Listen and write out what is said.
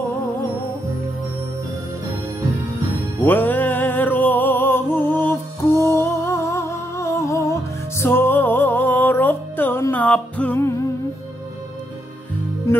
외롭고 서럽던 아픔.